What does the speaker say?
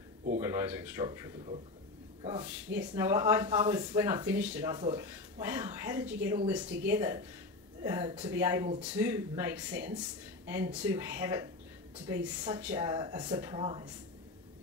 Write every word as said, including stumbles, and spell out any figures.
Organizing structure of the book. Gosh, yes. No, I, I was, when I finished it, I thought, wow, how did you get all this together uh, to be able to make sense and to have it to be such a, a surprise?